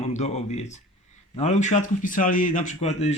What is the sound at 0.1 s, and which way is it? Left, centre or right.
Speech, left.